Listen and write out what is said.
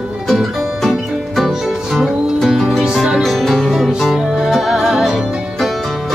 Jesus só nos viu estar.